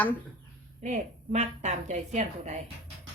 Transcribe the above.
เลขมักตามใจเซียนตัวใด